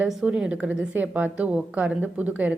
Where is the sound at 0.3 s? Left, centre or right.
Centre.